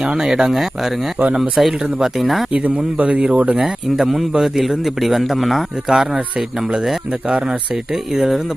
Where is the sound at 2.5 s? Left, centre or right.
Right.